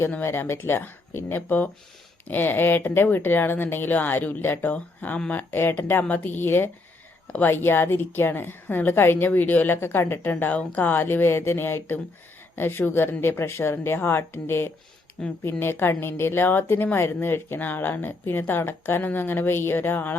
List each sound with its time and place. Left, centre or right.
0.1 s a woman's voice: left